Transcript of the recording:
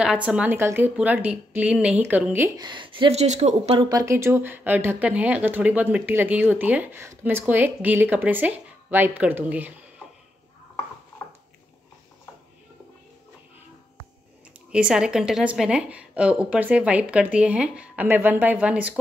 आज सामान निकाल के पूरा डीप क्लीन नहीं करूँगी, सिर्फ जो इसको ऊपर ऊपर के जो ढक्कन है, अगर थोड़ी बहुत मिट्टी लगी हुई होती है तो मैं इसको एक गीले कपड़े से वाइप कर दूँगी। ये सारे कंटेनर्स मैंने ऊपर से वाइप कर दिए हैं। अब मैं one by one इसको